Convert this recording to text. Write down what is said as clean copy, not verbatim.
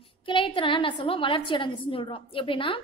கிளைத்திறனா என்ன சொல்லுவோம்? வளர்ச்சி அடைஞ்சிருச்சுன்னு சொல்றோம். எப்படின்னா